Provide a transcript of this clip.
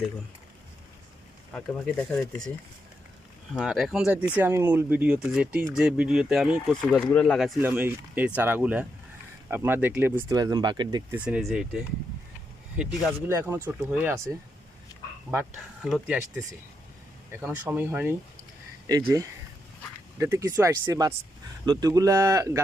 দেখুন ফাঁকে ফাঁকে দেখা যাইতেছে। আর এখন যাইতেছি আমি মূল ভিডিওতে, যে ভিডিওতে আমি কচু গাছগুলো লাগাইছিলাম, এই চারাগুলা আপনারা দেখলে বুঝতে পারবেন। বাকেট দেখতেছেন, এই যে এটি গাছগুলো এখনও ছোট হয়ে আছে, বাট লতি আসতেছে, এখনও সময় হয়নি। এই যে এটাতে কিছু আসছে, বাট লতিগুলা।